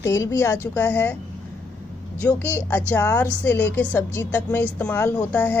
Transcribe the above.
तेल भी आ चुका है, जो कि अचार से लेके सब्जी तक में इस्तेमाल होता है।